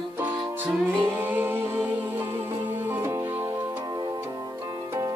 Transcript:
To me.